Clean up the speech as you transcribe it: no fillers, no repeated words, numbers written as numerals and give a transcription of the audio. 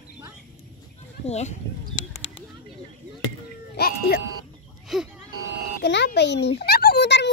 Nih ya. Yuk. Kenapa ini? Kenapa mutar?